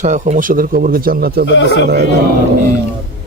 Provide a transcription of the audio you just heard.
শায়খ মুর্শিদের কবরকে জান্নাতের বাগিচা বানায় দেন।